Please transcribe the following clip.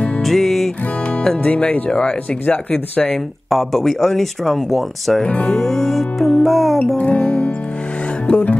G, and D major, right? It's exactly the same, but we only strum once, so.